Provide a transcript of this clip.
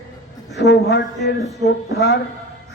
সৌহার্দ্যের, শ্রদ্ধার।